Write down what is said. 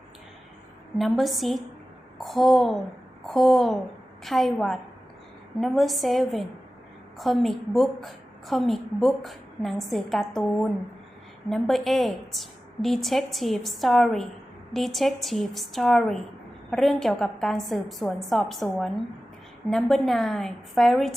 Number six, cold, cold ไข้หวัด Number seven, comic book, comic book หนังสือการ์ตูน Number eight, detective story, detective story เรื่องเกี่ยวกับการสืบสวนสอบสวน Number nine, fairy.